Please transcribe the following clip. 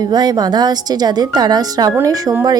বিবাহে বাধা আসছে যাদের, তারা শ্রাবণের সোমবার।